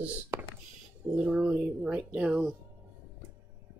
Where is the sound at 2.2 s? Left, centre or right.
Centre.